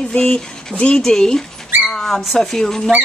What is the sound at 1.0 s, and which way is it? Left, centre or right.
A woman's voice, centre.